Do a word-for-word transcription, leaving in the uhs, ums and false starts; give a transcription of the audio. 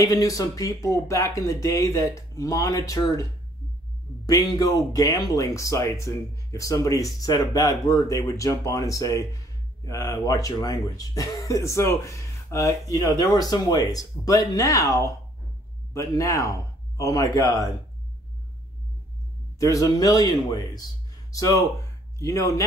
Even knew some people back in the day that monitored bingo gambling sites, and if somebody said a bad word, they would jump on and say, uh, watch your language. So, uh, you know, there were some ways. But now, but now, oh my God, there's a million ways. So, you know, now.